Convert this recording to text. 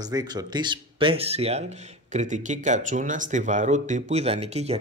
Δείξω τη special κρητική κατσούνα στιβαρού τύπου, ιδανική για